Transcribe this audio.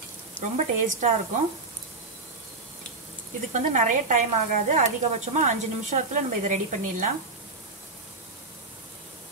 ரொம்ப டேஸ்ட்டாக இருக்கும். இதுக்கு வந்து நிறைய டைம் ஆகாது. அதிகபட்சமாக 5 நிமிஷத்தில் நம்ம இதை ரெடி பண்ணிடலாம்.